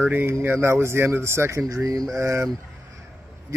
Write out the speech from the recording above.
And that was the end of the second dream. And